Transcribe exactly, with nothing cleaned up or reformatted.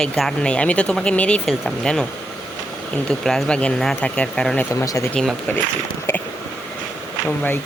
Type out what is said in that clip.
Guard নাই, আমি তো তোমাকে মেরেই ফেলতাম জানো, কিন্তু প্লাজমা গান না থাকার কারণে তোমার সাথে টিম আপ করেছি। ভাই।